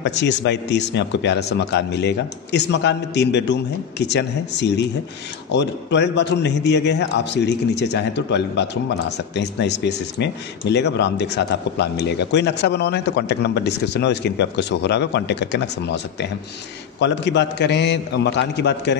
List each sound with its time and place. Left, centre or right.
0.0 s speech: left